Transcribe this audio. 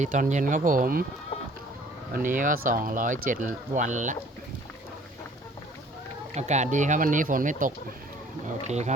ตอนเย็นครับผม วันนี้ก็207วันละ อากาศดีครับวันนี้ฝนไม่ตก โอเคครับ